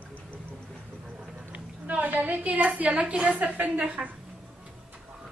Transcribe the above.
No, ya la quiere hacer pendeja.